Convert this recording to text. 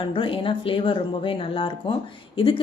பண்ணுறோம், ஏன்னா ஃப்ளேவர் ரொம்பவே நல்லாயிருக்கும். இதுக்கு.